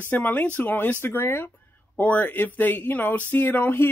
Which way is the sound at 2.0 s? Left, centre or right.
Left.